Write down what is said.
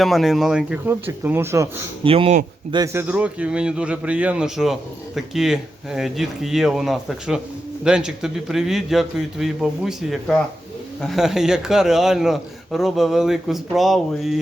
У мене маленький хлопчик, тому що йому 10 років, мені дуже приємно, що такі дітки є у нас. Так що, Денчик, тобі привіт, дякую твоїй бабусі, яка реально робить велику справу. І